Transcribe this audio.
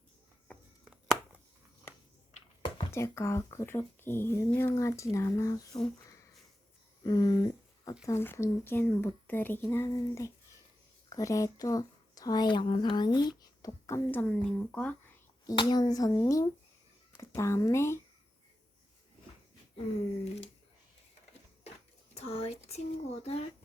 제가 그렇게 유명하진 않아서 어떤 분께는 못 드리긴 하는데 그래도 저의 영상이 독감점님과 이현선님, 그 다음에 저의 친구들.